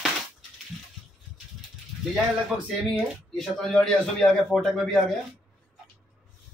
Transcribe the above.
Design लगभग same ही है। ये शतरंज वाली ऐसो भी आ गया, पोटक में भी आ गया।